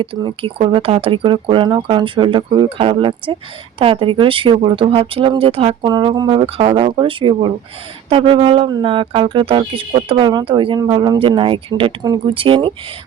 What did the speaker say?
তুমি কি করবে তাড়াতাড়ি করে করে নাও, কারণ শরীরটা খুবই খারাপ লাগছে, তাড়াতাড়ি করে শুয়ে পড়ো। তো ভাবছিলাম যে থাক, কোনো রকমভাবে খাওয়া দাওয়া করে শুয়ে পড়বো। তারপরে ভাবলাম না, কালকে তো আর কিছু করতে পারবো না, তো ওই জন্য ভাবলাম যে না, এখানটা একটুখানি গুছিয়ে নিই।